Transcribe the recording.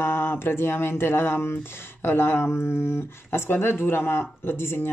Praticamente la squadratura, ma l'ho disegnata.